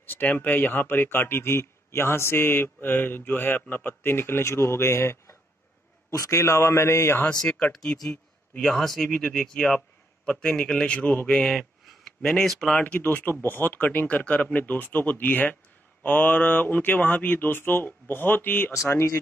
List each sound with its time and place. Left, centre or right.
0.0 s speech: left
6.3 s speech: left
7.3 s a man's voice: centre
11.3 s speech: centre
12.8 s speech: left
18.9 s speech: left